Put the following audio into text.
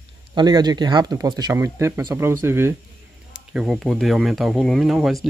Tá ligadinho aqui rápido, não posso deixar muito tempo, mas só para você ver que eu vou poder aumentar o volume e não vai se